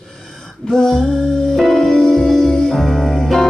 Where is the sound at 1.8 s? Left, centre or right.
Left.